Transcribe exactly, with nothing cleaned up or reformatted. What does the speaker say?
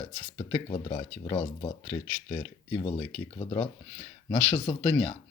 З п'яти квадратів. Раз, два, три, чотири і великий квадрат. Наше завдання.